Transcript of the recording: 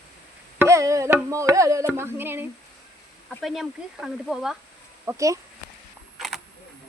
ഏലമ്മ ഏലമ്മ അങ്ങനെയാണ്. അപ്പം ഇനി നമുക്ക് അങ്ങോട്ട് പോവാം. ഓക്കെ.